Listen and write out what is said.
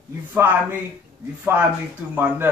You find me through my